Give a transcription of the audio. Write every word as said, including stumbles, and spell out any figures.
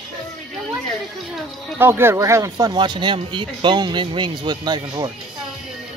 It wasn't because I was Oh, good. We're having fun watching him eat bone-in wings with knife and fork.